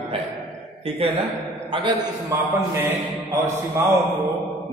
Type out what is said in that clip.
है, ठीक है ना। अगर इस मापन में और सीमाओं को